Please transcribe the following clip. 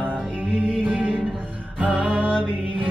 Aming.